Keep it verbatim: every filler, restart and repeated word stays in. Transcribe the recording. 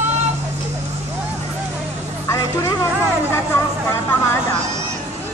Allez, tous les enfants, on vous attend pour la parade.